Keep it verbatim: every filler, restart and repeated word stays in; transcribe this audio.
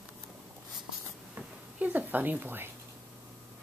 He's a funny boy.